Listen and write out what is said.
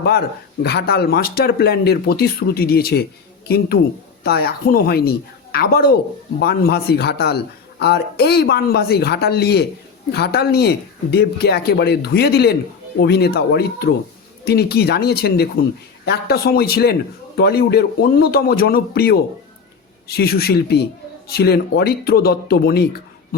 বারবার ঘাটাল মাস্টার প্ল্যানের প্রতিশ্রুতি দিয়েছে, কিন্তু তা এখনও হয়নি। আবারও বানভাসী ঘাটাল, আর এই বানভাসী ঘাটাল নিয়ে দেবকে একেবারে ধুয়ে দিলেন অভিনেতা অরিত্র। তিনি কি জানিয়েছেন দেখুন। একটা সময় ছিলেন টলিউডের অন্যতম জনপ্রিয় শিশু শিল্পী ছিলেন অরিত্র দত্ত বণিক।